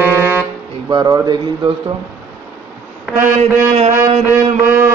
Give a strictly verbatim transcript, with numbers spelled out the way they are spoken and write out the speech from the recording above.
एक बार और देख लीजिए दोस्तों। हर हर।